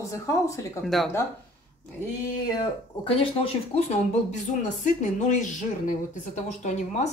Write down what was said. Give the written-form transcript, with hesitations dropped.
The House или как-то, да? И, конечно, очень вкусно. Он был безумно сытный, но и жирный. Вот из-за того, что они в масле.